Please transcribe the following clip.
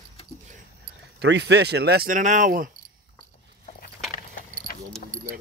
Three fish in less than an hour.